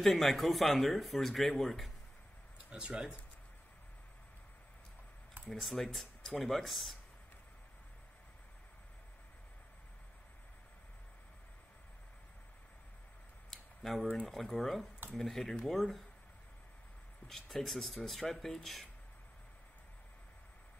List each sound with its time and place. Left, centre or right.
0.0 s speech: centre
2.7 s speech: centre
5.5 s speech: centre
13.5 s a sound: centre
14.2 s speech: centre
17.3 s speech: centre